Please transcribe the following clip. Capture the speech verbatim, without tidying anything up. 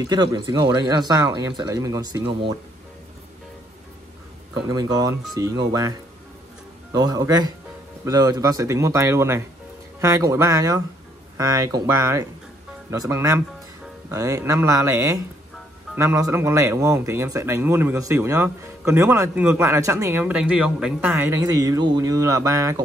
Kết hợp điểm xí ngầu ở đây nghĩa là sao? Anh em sẽ lấy cho mình con xí ngầu một cộng cho mình con xí ngầu ba. Rồi ok. Bây giờ chúng ta sẽ tính một tay luôn này. hai cộng với ba nhá. hai cộng ba đấy, nó sẽ bằng năm. Đấy, năm là lẻ. năm nó sẽ là một con lẻ đúng không? Thì anh em sẽ đánh luôn cho mình con xỉu nhá. Còn nếu mà là ngược lại là chẵn thì anh em biết đánh gì không? Đánh tài đánh gì? Ví dụ như là ba cộng.